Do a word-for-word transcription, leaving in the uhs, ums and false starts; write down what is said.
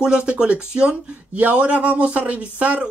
De colección y ahora vamos a revisar.